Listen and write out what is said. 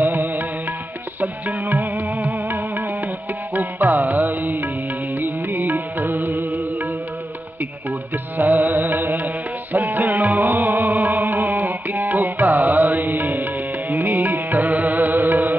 सज्जनो eco भाई मीत eco दिसै, सज्जनो eco भाई मीत।